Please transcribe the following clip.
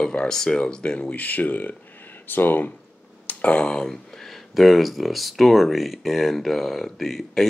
of ourselves than we should. So there's the story in the